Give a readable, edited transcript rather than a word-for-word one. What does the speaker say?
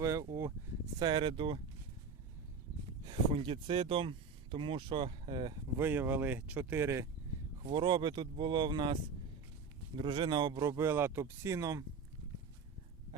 У середу фунгіцидом, тому що виявили 4 хвороби тут було в нас. Дружина обробила топсіном.